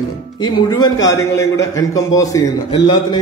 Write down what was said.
ഈ മുഴുവൻ കാര്യങ്ങളെയും കൂടെ എൻകമ്പോസ് ചെയ്യുന്ന, എല്ലാത്തിനെയും.